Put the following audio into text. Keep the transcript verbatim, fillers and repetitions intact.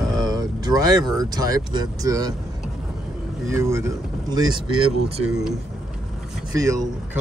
Uh, driver type that uh, you would at least be able to feel.